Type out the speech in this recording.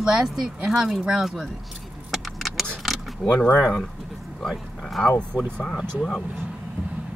Lasted and how many rounds was it? One round, like an hour 45, 2 hours.